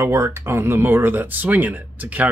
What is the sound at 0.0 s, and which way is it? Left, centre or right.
Speech, right.